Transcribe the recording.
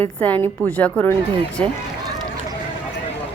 आणि पूजा करून घ्यायचे.